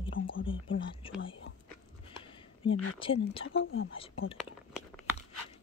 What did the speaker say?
이런 거를 별로 안 좋아해요. 왜냐면 야채는 차가워야 맛있거든요.